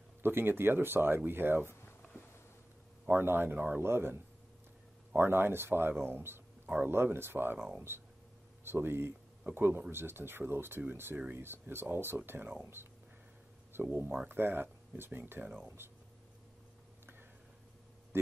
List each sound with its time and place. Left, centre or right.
0.2 s speech: right
2.1 s a sound: left
3.1 s speech: right
7.5 s speech: centre
8.6 s speech: right
13.7 s speech: right
18.1 s speech: right